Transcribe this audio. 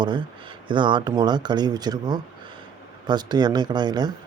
போகிறேன். இது ஆட்டு மூளை கழுவி வச்சுருக்கோம். ஃபஸ்ட்டு எண்ணெய் கடாயில்.